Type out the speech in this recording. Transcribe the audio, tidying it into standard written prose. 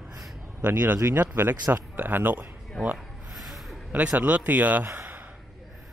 Gần như là duy nhất về Lexus tại Hà Nội, đúng không ạ? Lexus lướt thì.